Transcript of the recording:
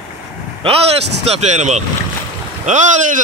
Oh, there's the stuffed animal. Oh, there's